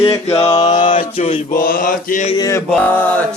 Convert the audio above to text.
Клячуть, Бога в тілі бачать.